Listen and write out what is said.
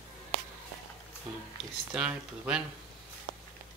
Aquí está, y pues bueno.